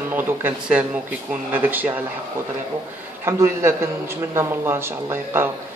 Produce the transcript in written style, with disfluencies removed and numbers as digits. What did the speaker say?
كنوضو كنتسالمو، كيكون داكشي على حقه وطريقه. الحمد لله، كنتمنى من الله ان شاء الله يبقى.